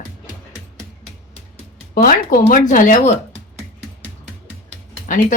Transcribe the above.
पण कोमट झाल्यावर आणि.